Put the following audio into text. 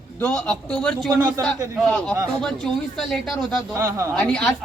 2 October 24 तू पण होता ना त्या दिवशी? ऑक्टोबर 24चा लेटर होता तो. हा, हा. आणि आज.